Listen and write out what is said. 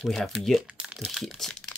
We have yet to hit.